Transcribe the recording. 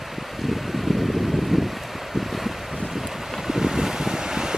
(no speech)